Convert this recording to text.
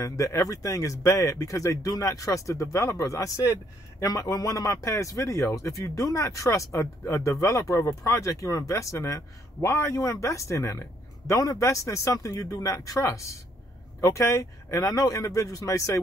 That everything is bad because they do not trust the developers. I said in one of my past videos, if you do not trust a developer of a project you're investing in, why are you investing in it? Don't invest in something you do not trust. Okay? And I know individuals may say,